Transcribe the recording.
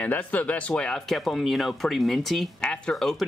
That's the best way I've kept them, you know, pretty minty after opening.